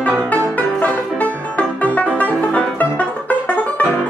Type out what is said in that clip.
(no speech)